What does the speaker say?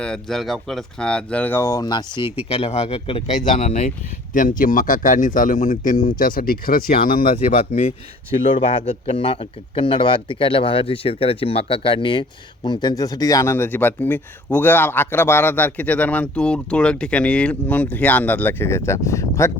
जळगावकडंच जळगाव, नाशिक तिकडल्या भागाकडे काहीच जाणार नाही. त्यांची मका काढणी चालू आहे म्हणून त्यांच्यासाठी खरंच ही आनंदाची बातमी. सिल्लोड भाग, कन्नड भाग, तिकडल्या भागाची शेतकऱ्याची मका काढणी आहे म्हणून त्यांच्यासाठी आनंदाची बातमी. उगा 11-12 तारखेच्या दरम्यान तुरळक ठिकाणी येईल म्हणून हे अंदाज लक्षात घ्यायचा फक्त.